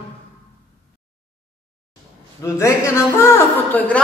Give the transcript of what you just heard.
Додека на оваа фотографија.